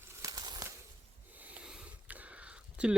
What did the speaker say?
Chi